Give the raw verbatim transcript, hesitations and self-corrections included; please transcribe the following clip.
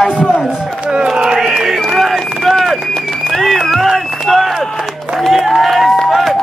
Erasement! Erasement! Erasement! Erasement!